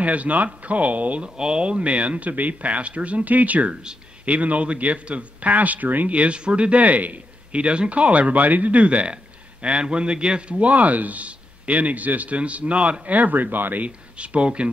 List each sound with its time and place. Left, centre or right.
0.0 s speech: right
1.2 s speech: right
6.1 s a man's voice: right
10.6 s speech: right
13.8 s speech: right